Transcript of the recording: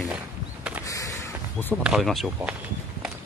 お蕎麦食べましょうか。